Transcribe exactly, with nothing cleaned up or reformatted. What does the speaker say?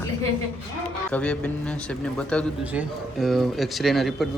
કાવ્યાબેનને સાહેબને બતાવી દીધું છે એક્સરેના રિપોર્ટ.